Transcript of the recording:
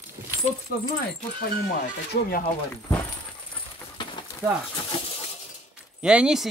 Тот, кто знает, тот понимает, о чем я говорю. Так. И они